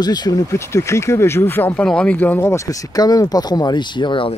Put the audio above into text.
Sur une petite crique, mais je vais vous faire un panoramique de l'endroit parce que c'est quand même pas trop mal ici, regardez.